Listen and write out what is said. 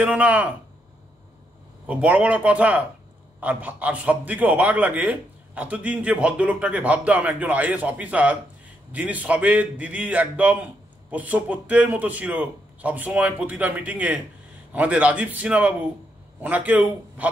না, ও বড় বড় কথা। আর সব দিকে অবাক লাগে, এতদিন যে ভদ্রলোকটাকে ভাবতাম একজন আইএএস অফিসার, যিনি সবে দিদি একদম পোষ্যপত্রের মতো ছিল সবসময় প্রতিটা মিটিংয়ে, আমাদের রাজীব সিনহাবাবু, ওনাকেও।